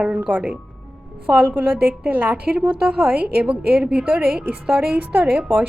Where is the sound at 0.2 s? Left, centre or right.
Right.